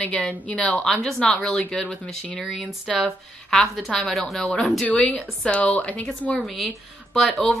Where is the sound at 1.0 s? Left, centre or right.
Centre.